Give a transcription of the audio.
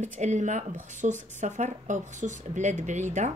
متألمة بخصوص سفر أو بخصوص بلاد بعيدة.